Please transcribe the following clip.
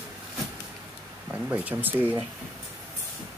Bánh 700C này.